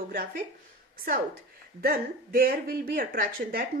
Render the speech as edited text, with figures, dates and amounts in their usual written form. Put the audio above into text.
Geographic south. Then there will be attraction. That